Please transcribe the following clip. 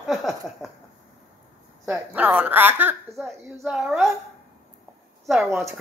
Is that you? Is that you, Zara? Zara wants to